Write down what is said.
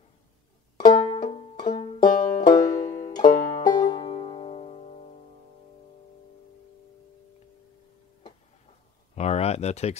All right, that takes